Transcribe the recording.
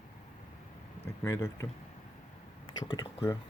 Ekmeği döktüm. Çok kötü kokuyor.